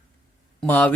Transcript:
Mavi.